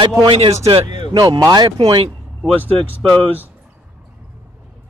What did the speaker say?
Point is to, no, my point was to expose.